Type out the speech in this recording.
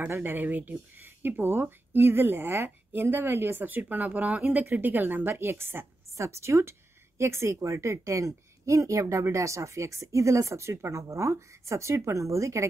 Order derivative. இப்போது இதில் எந்த வேல்யூ சப்ஸ்டியூட் பண்ண போகிறோம்? இந்த கிரிட்டிக்கல் நம்பர் எக்ஸை substitute x equal to 10 in f double dash of x. இதில் சப்ஸ்டியூட் பண்ண போகிறோம். சப்ஸ்டியூட் பண்ணும்போது கிடை.